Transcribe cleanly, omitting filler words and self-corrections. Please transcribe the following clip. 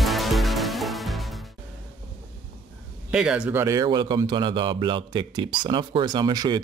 Hey guys, Ricardo here. Welcome to another Blog Tech Tips. And of course, I'm going to show you